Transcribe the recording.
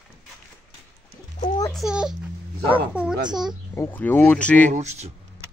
Kući. Kući. Uključi. Ručicu.